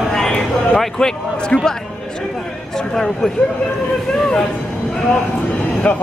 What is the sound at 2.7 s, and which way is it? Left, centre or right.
Speech, centre.